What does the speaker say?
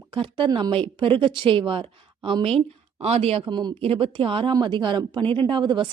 கர்த்தர் நம்மை பெருகச் செய்வார். ஆமேன். ஆதியாகமம் 26ஆம் அதிகாரம் 12வது.